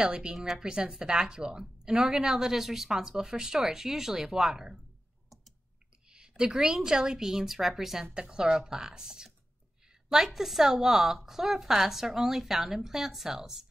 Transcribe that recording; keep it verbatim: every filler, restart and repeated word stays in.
Jelly bean represents the vacuole, an organelle that is responsible for storage, usually of water. The green jelly beans represent the chloroplast. Like the cell wall, chloroplasts are only found in plant cells.